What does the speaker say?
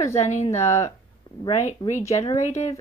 Representing the regenerative